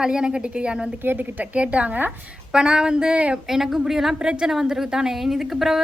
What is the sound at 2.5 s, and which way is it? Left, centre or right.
Speech, right.